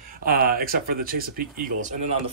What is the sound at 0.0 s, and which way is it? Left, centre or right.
Speech, right.